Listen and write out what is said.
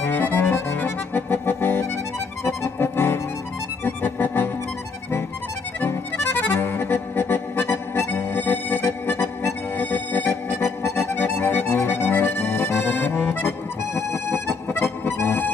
(no speech)